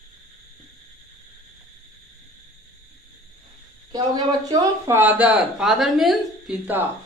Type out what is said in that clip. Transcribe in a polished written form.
क्या हो गया बच्चों? Father. Father means पिता।